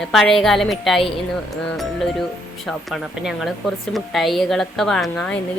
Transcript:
പഴയകാല മിഠായി എന്ന് ഉള്ളൊരു ഷോപ്പാണ്. അപ്പം ഞങ്ങൾ കുറച്ച് മിഠായികളൊക്കെ വാങ്ങാം എന്ന്.